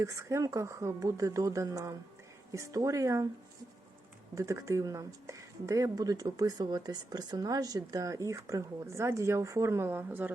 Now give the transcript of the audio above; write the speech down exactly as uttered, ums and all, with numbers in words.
В цих схемках буде додана історія детективна, де будуть описуватись персонажі та їх пригоди. Ззаді я оформила зараз.